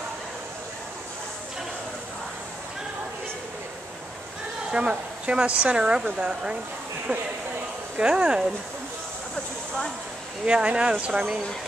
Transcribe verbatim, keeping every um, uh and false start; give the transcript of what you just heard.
She almost, she almost sent her over that, right? Good. I thought you were trying to. Yeah, I know. That's what I mean.